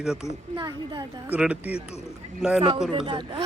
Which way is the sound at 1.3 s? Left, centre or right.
Centre.